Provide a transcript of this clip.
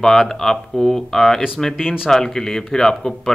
बाद आपको इसमें 3 साल के लिए फिर आपको।